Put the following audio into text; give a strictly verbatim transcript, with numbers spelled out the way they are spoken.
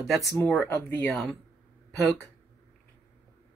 That's more of the um, poke.